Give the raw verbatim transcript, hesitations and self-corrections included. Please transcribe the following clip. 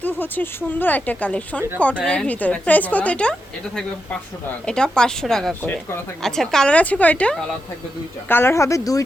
তো হচ্ছে সুন্দর একটা কালেকশন কটনের ভিতরে। প্রাইস কত এটা? এটা থাকবে পাঁচশো টাকা। এটা পাঁচশো টাকা করে। আচ্ছা, কালার আছে কয়টা? কালার থাকবে দুইটা। কালার হবে দুই।